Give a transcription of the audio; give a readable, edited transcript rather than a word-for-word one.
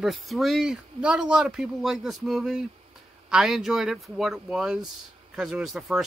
Number 3, not a lot of people like this movie. I enjoyed it for what it was, because it was the first